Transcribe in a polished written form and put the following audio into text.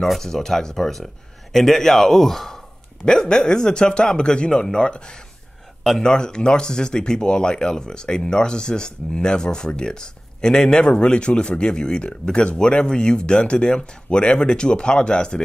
Narcissist or toxic person. And that, y'all, ooh, this is a tough time because, you know, narcissistic people are like elephants. A narcissist never forgets. And they never really truly forgive you either, because whatever you've done to them, whatever that you apologize to them,